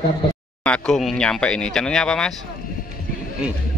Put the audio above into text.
Agung nyampe ini. Channelnya apa, Mas?